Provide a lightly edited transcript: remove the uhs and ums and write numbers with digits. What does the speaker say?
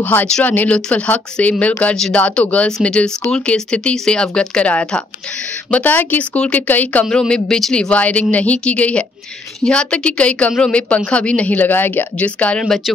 हाजरा ने लुत्फुल हक से मिलकर जिदातो girls middle school की स्थिति से अवगत कराया था। बताया कि स्कूल के कई कमरों में बिजली वायरिंग नहीं की गई है, यहां तक कि कई कमरों में पंखा भी नहीं लगाया गया, जिस कारण बच्चों।